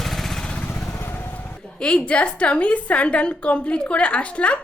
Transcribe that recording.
এই জাস্ট আমি স্নান টান কমপ্লিট করে আসলাম।